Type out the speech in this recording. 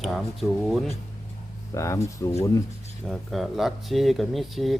30 30 แล้วก็หลักสี่ก็มี4